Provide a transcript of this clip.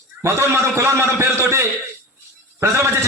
మతోన్మాదం, కులోన్మాదం పేరుతోటి ప్రజల మధ్య.